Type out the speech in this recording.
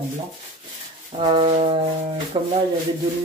Blanc. Comme là, il y avait de